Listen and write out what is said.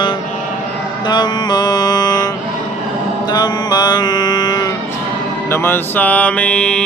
dhammo, dhammaṃ namassāmi.